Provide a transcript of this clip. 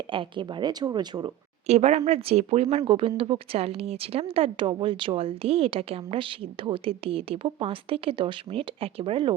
একেবারে ঝোড়ো ঝোড়ো। এবার আমরা যে পরিমাণ গোবিন্দভোগ চাল নিয়েছিলাম তার ডবল জল দিয়ে এটাকে আমরা সিদ্ধ হতে দিয়ে দেব 5 থেকে 10 মিনিট একেবারে লো।